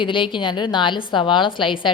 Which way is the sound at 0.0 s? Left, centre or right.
Centre.